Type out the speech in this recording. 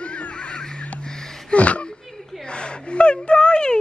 I'm dying.